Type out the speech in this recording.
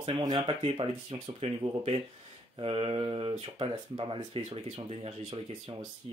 Forcément, on est impacté par les décisions qui sont prises au niveau européen sur pas mal d'aspects, sur les questions d'énergie, sur les questions aussi.